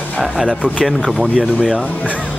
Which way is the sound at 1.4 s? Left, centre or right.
Centre.